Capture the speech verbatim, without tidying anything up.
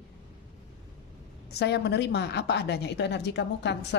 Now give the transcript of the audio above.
Saya menerima apa adanya. Itu energi kamu, Cancer.